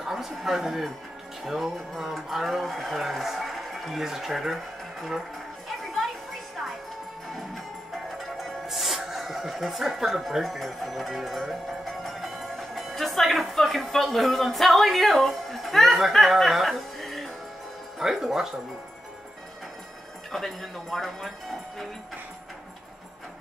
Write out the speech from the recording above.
I'm surprised they didn't kill Iroh because he is a traitor, you know? Everybody freestyle! That's like fucking breakdance over here, right? Just like in a fucking Footloose, I'm telling you! Is that exactly how it happened? I need to watch that movie. Oh, then in the water one, maybe?